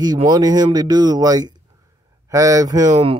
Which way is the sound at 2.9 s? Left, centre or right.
Right.